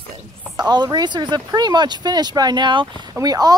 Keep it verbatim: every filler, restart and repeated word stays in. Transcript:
All the racers have pretty much finished by now, and we all